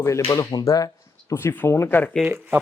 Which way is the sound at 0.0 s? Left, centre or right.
Left.